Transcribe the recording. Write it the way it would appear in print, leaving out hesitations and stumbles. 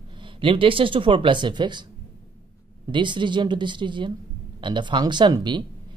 Limit x tends to 4 plus fx, this region to this region, and the function be.